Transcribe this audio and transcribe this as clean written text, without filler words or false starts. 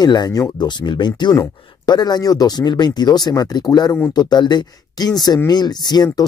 El año 2021. Para el año 2022 se matricularon un total de 15.100.